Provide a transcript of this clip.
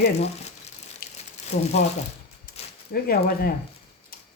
เนาะ ตรงพอจ้ะ XL ว่าไง